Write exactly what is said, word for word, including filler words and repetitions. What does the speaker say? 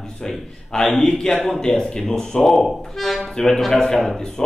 Isso aí. Aí que acontece que no sol, você vai tocar a escala de sol.